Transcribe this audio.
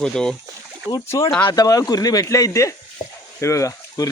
होतो. उठ, सोड. हा, आता बघा, कुर्ली भेटल्या इथे. हे बघा कुर्ली.